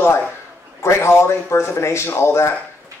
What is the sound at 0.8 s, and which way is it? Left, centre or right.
Speech, left.